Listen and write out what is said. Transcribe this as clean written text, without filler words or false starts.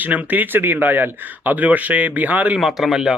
തിരിച്ചടിയുണ്ടായാൽ അതൊരു പക്ഷേ ബീഹാറിൽ മാത്രമല്ല,